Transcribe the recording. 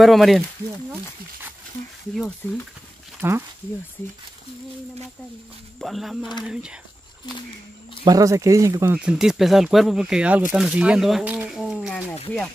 Cuervo, Mariel. Yo sí. ¿Ah? Yo sí. Pa' la madre, bicha. Va, Rosa, que dicen que cuando sentís pesado el cuerpo porque algo están siguiendo, ¿va? Una energía.